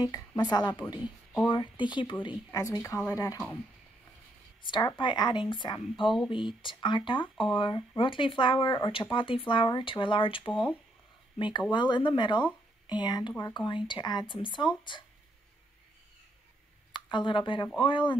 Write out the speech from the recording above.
Make masala puri or tikhi puri as we call it at home. Start by adding some whole wheat atta or rotli flour or chapati flour to a large bowl. Make a well in the middle, and we're going to add some salt, a little bit of oil in